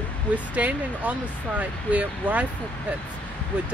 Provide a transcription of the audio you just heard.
We're standing on the site where rifle pits were